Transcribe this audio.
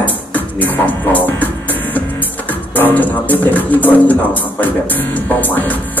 มีความพร้อม เราจะทำให้เต็มที่กว่าที่เราทำไปแบบไม่มีเป้าหมาย